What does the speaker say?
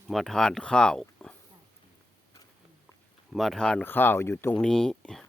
มาทานข้าว มาทานข้าวอยู่ตรงนี้